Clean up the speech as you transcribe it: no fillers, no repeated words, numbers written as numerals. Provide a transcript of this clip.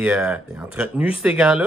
C'est entretenu, ces gants-là.